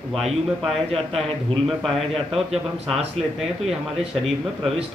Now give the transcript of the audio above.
वायु में पाया जाता है, धूल में पाया जाता है और जब हम सांस लेते हैं तो ये हमारे शरीर में प्रविष्ट।